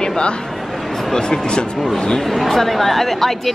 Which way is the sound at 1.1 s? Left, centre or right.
Left.